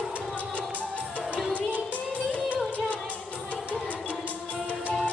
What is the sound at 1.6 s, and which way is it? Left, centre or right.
Music, right.